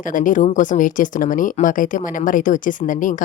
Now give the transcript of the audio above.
కదండి రూమ్ కోసం వెయిట్ చేస్తున్నామని. మాకైతే మా నెంబర్ అయితే వచ్చేసిందండి. ఇంకా.